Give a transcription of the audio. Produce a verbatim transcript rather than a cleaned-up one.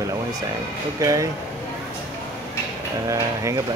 Lẩu hải sản. Ok, à, hẹn gặp lại.